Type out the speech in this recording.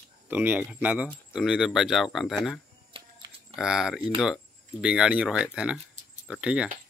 ᱛᱚ ᱩᱱᱤᱭᱟᱜ ᱜᱷᱚᱴᱱᱟ ᱫᱚ, ᱛᱚ ᱱᱩᱭ ᱫᱚ ᱵᱟᱡᱟᱣ ᱠᱟᱱ ᱛᱟᱦᱮᱱᱟ ᱟᱨ ᱤᱧ ᱫᱚ ᱵᱮᱸᱜᱟᱲᱤᱧ ᱨᱚᱦᱚᱭᱮᱫ ᱛᱟᱦᱮᱱᱟ᱾ ᱛᱚ ᱴᱷᱤᱠ ᱜᱮᱭᱟ᱾